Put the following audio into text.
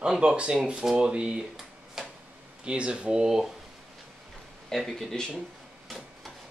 Unboxing for the Gears of War Epic Edition.